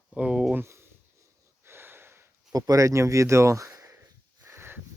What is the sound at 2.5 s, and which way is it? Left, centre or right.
Speech, right.